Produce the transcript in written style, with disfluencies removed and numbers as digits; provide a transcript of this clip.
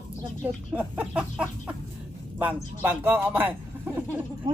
บังกล้องเอาใหม่